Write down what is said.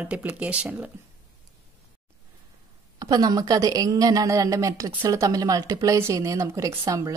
മൾട്ടിപ്ലിക്കേഷനിൽ. അപ്പം നമുക്കത് എങ്ങനെയാണ് രണ്ട് മെട്രിക്സുകൾ തമ്മിൽ മൾട്ടിപ്ലൈ ചെയ്യുന്നത് നമുക്കൊരു എക്സാമ്പിൾ.